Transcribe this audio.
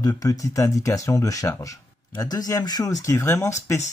De petite indication de charge. La deuxième chose qui est vraiment spéciale,